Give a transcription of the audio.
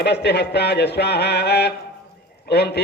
హస్తాయ స్వాహ. ఓం.